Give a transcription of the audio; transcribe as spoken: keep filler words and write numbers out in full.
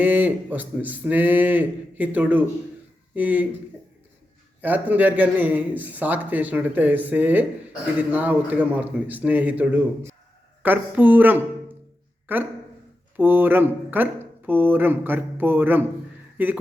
వస్తుంది, స్నేహితుడు. ఈ యాతం దీర్ఘాన్ని సాకు చేసినట్టయితే సే, ఇది నా ఒత్తుగా మారుతుంది, స్నేహితుడు. కర్పూరం, కర్పూరం, కర్పూరం, కర్పూరం. ఇది.